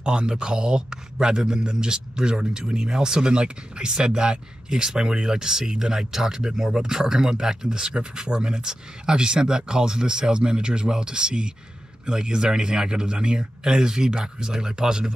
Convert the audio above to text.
on the call rather than them just resorting to an email. So then like I said that, he explained what he'd like to see. Then I talked a bit more about the program, went back to the script for 4 minutes. I actually sent that call to the sales manager as well to see, like, is there anything I could have done here? And his feedback was like positive.